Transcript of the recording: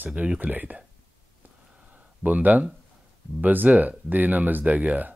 Yuklaydi. Bundan bizni dinimizdagi.